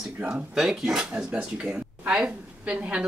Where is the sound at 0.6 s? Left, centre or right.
Centre.